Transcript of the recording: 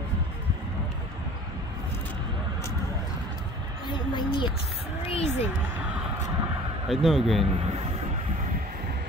My knee is freezing. I know going.